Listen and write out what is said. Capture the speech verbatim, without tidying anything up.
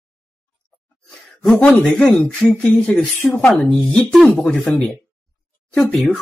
如果你的认知这一切是虚幻的，你一定不会去分别。就比如说。